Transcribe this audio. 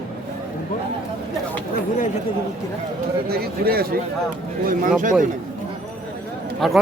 ঘুরে আসি। ওই মাংস। 90। আর।